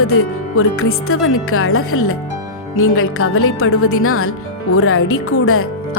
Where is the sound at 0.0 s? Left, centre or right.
Left.